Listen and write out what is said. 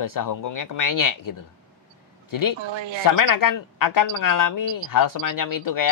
Bahasa Hongkongnya kemenyek gitu loh. Jadi Oh iya. sampean akan mengalami hal semacam itu kayak.